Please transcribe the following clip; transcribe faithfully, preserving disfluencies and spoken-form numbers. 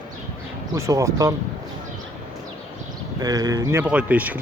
Bu sokaktan e, niye bu kadar değişiklik?